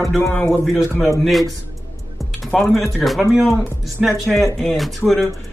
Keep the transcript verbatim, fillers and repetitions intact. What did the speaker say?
I'm doing, what videos coming up next. Follow me on Instagram, follow me on Snapchat and Twitter.